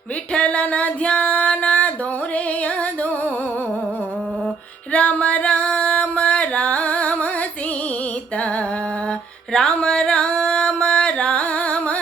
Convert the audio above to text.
ವಿಠಲನ ಧ್ಯಾನ ದೊರೆಯದು. ರಾಮ ರಾಮ ರಾಮ ಸೀತಾ, ರಾಮ ರಾಮ ರಾಮ.